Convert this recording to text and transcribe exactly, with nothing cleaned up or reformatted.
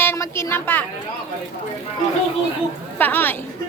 งมากินน้ำปะ ปะอ้อย